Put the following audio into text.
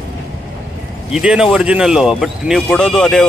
ಇದೇನೋ original, but ನೀವು ಕೊಡೋದು ಅದೇ.